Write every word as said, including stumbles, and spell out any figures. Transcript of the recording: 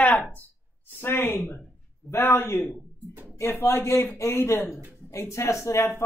Same value. If I gave Aiden a test that had